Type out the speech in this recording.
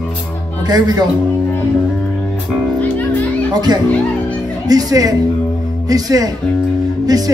Okay, here we go. Okay. He said.